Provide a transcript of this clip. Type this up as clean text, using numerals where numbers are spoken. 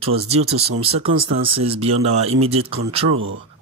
It was due to some circumstances beyond our immediate control.